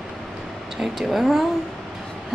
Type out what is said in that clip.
Did I do it wrong?